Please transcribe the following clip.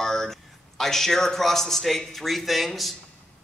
I share across the state three things.